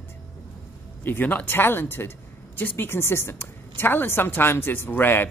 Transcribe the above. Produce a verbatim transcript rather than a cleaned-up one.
If you're not talented, just be consistent. Talent sometimes is rare.